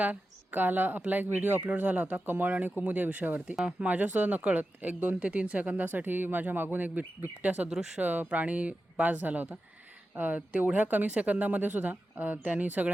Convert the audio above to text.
काल आपला एक व्हिडिओ अपलोड झाला होता कमळ आणि कुमुद या विषयावरती. माझ्यासुद्धा नकळत एक 2 ते 3 सेकंदासाठी माझ्या मागून एक बिबट्या सदृश प्राणी पास झाला होता. तेवढ्या कमी सेकंदामध्ये सुद्धा त्यांनी सगळ्या.